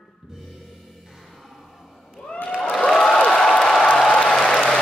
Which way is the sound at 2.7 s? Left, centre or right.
Centre.